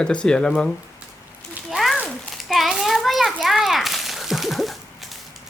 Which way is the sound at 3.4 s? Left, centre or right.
Centre.